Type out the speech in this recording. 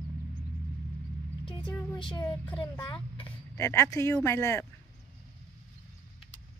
Do you think we should put him back? That up to you, my love.